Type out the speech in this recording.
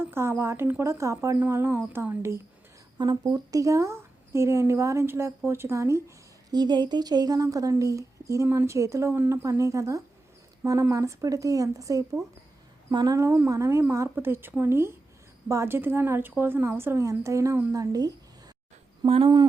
వాటిని కూడా కాపాడిన వాళ్ళం అవుతామండి. మనం పూర్తిగా నివారించలేకపోవచ్చు, కానీ ఇది అయితే చేయగలం కదండి. ఇది మన చేతిలో ఉన్న పనే కదా. మనం మనసు పెడితే ఎంతసేపు మనలో మనమే మార్పు తెచ్చుకొని బాధ్యతగా నడుచుకోవాల్సిన అవసరం ఎంతైనా ఉందండి. మనం.